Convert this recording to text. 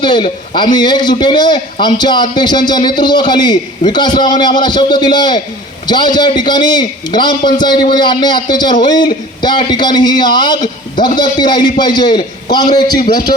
आम्ही एकजुटीने आमच्या अध्यक्षांच्या नेतृत्वाखाली विकासरावाने आम्हाला शब्द दिलाय, ज्या ज्या ठिकाणी ग्रामपंचायतीमध्ये अन्याय अत्याचार होईल त्या ठिकाणी ही आग धगधगती राहिली पाहिजे. काँग्रेसची भ्रष्ट.